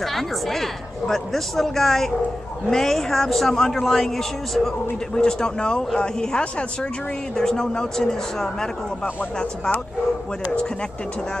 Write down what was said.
Underweight, but this little guy may have some underlying issues. We just don't know. He has had surgery. There's no notes in his medical about what that's about, whether it's connected to that.